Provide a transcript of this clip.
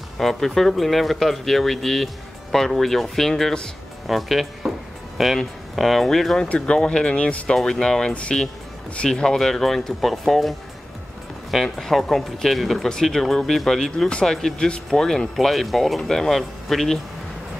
Preferably never touch the LED part with your fingers, okay? And we're going to go ahead and install it now and see how they're going to perform and how complicated the procedure will be. But it looks like it just plug and play. Both of them are pretty